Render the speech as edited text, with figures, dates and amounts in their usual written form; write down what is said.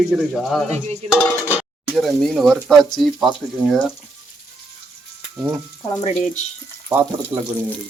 இருக்கா? வஞ்சர மீன் வறுத்தாச்சு, பார்த்துக்குங்க. குழம்பு ரெடி ஆயிடுச்சு. பாத்திரத்தில் கொஞ்சம் இருக்கு.